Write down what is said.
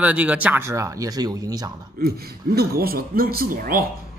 的这个价值啊，也是有影响的。你都跟我说能值多少？